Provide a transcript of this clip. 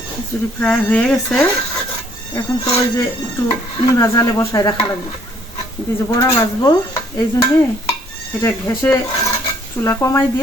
খিচুড়ি প্রায় হয়ে গেছে। এখন তো ওই যে একটু নিভা জালে বসায় রাখা লাগবে, কিন্তু যে বড়া ভাজবো এই জন্যে এটা ঘেসে চুলা কমাই দিয়ে।